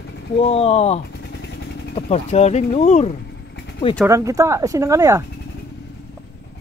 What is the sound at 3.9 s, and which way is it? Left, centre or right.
Speech, centre.